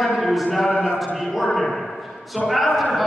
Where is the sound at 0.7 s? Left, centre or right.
Right.